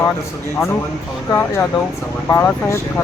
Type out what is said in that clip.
Anushka Yadav, Balasaheb.